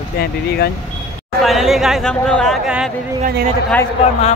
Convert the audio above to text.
हैं Bibiganj. Finally guys हम लोग आ गए हैं बीबीगंज NH 28 पर।